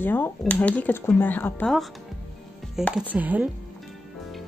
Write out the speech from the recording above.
وهذه كتكون معاه à part، كتسهل.